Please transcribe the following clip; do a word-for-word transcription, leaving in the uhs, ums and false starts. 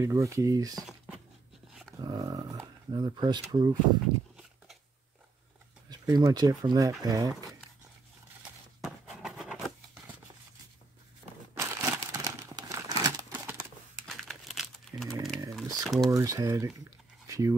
Rookies. Uh, another press proof. That's pretty much it from that pack. And the scores had a few.